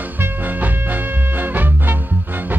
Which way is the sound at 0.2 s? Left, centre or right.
Right.